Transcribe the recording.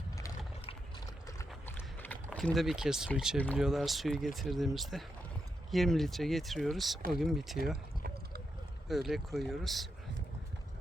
Günde bir kez su içebiliyorlar suyu getirdiğimizde. 20 litre getiriyoruz. O gün bitiyor. Öyle koyuyoruz.